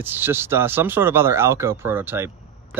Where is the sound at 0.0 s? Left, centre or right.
Centre.